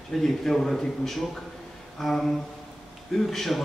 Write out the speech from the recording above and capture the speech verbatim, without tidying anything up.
És egyéb teoretikusok, ám ők sem.